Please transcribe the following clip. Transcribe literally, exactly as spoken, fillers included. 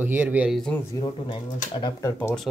Here we are using zero to nine volts adapter power source.